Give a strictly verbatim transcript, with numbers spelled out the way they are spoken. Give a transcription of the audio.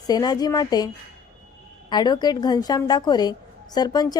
सेनाजी माटे, ॲडव्होकेट घनश्याम डाखोरे, सरपंच.